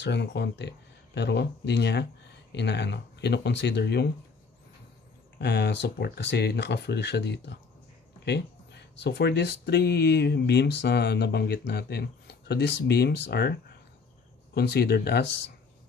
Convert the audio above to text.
Ng konti. Pero di niya inaano, kino-consider yung support kasi naka-free siya dito. Okay? So for these three beams na nabanggit natin, so these beams are considered as